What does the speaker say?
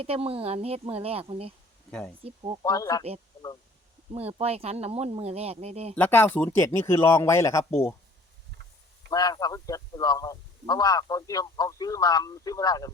แต่มืออันเฮ็ดมือแรกคนเด้ ใช่ 16 61มือปล่อยขันน้ำมนต์มือแรกเลยเด้ แล้ว907นี่คือลองไว้เหรอครับ ปู่ แม่งก็เพิ่งเจ็ดไปลองมาเพราะว่าคนที่ผมซื้อมามันซื้อไม่ได้กัน